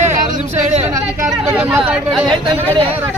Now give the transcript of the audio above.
ಒಂದ್ ನಿಮಿಷ ಹೇಳಿ. ಅಧಿಕಾರದ ಬಗ್ಗೆ ಮಾತಾಡಬೇಡಿ. ನಾನು ಹೇಳ್ತಾ ಇದ್ದೀನಿ ಕೇಳಿ.